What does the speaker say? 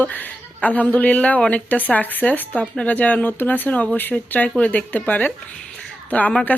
আলহামদুলিল্লাহ অনেকটা সাকসেস। তো আপনারা যারা নতুন আছেন অবশ্যই ট্রাই করে দেখতে পারেন। তো আমার কাছে।